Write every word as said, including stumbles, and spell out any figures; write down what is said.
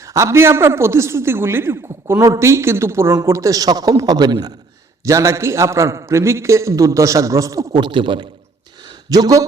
আপনি আপনার প্রতিশ্রুতিগুলির কোনোটিই কিন্তু পূরণ করতে সক্ষম হবেন না, যা নাকি আপনার প্রেমিককে দুর্দশাগ্রস্ত করতে পারে। যোগ্য।